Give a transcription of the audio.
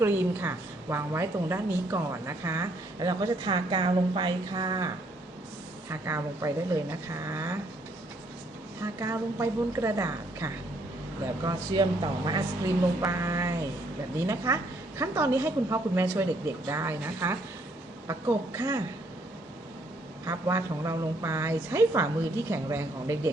รีมค่ะ วางไว้ตรงด้านนี้ก่อนนะคะ แล้วเราก็จะทากาวลงไปค่ะ ทากาวลงไปได้เลยนะคะ ทากาวลงไปบนกระดาษค่ะ แล้วก็เชื่อมต่อไม้ไอศกรีมลงไป แบบนี้นะคะ ขั้นตอนนี้ให้คุณพ่อคุณแม่ช่วยเด็กๆได้นะคะ ประกบค่ะ ภาพวาดของเราลงไปใช้ฝ่ามือที่แข็งแรงของเด็กๆ